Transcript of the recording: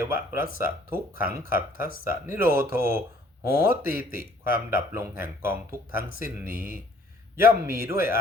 Kevalassa dukkhakkhandhassa nirodho hotīti. ความดับลงแห่งกองทุกข์ทั้งสิ้นนี้ ย่อมมีด้วย